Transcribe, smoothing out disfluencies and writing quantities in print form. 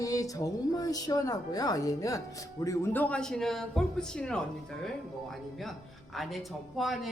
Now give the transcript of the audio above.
정말 시원하고요. 얘는 우리 운동하시는 골프 치는 언니들 뭐 아니면 안에 점퍼 안에.